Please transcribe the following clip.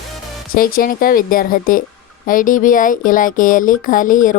ಶೈಕ್ಷಣಿಕ ವಿದ್ಯಾರ್ಹತೆ: ಐಡಿಬಿಐ ಇಲಾಖೆಯಲ್ಲಿ ಖಾಲಿ ಇರುವ.